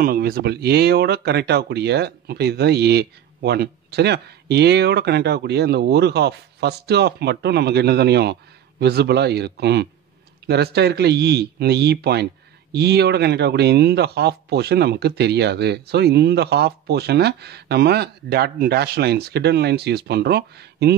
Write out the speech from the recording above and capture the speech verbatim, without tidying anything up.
நமக்கு visible. ஏயோட connect ஆகக்கூடிய, இப்போ இதுதான் ஏ ஒன், சரியா? ஏயோட கனெக்ட் ஆகக்கூடிய இந்த ஒரு half, first half மட்டும் நமக்கு என்ன தெரியும், விசிபிளாக இருக்கும். இந்த ரெஸ்ட் ஆயிருக்குல்ல இ, இந்த இ பாயிண்ட், ஈயோட கனெக்ட் ஆகக்கூடிய இந்த ஹாஃப் போர்ஷன் நமக்கு தெரியாது. ஸோ இந்த ஹாஃப் போர்ஷனை நம்ம dash lines, hidden lines use பண்ணுறோம். இந்த.